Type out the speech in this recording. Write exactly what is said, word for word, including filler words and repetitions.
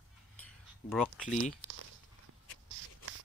Broccoli.